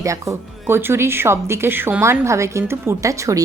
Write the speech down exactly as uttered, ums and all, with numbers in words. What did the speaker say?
দেখো, কচুরির সব দিকে সমানভাবে কিন্তু পুরটা ছড়িয়ে।